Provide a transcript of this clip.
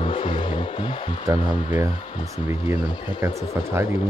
Und hier hinten. Und dann müssen wir hier einen Packer zur Verteidigung.